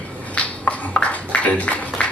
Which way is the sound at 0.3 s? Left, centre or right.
Left.